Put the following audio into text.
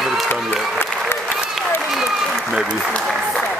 Think it's done yet. Maybe.